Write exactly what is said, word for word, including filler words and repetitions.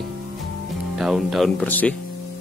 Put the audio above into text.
Daun-daun bersih.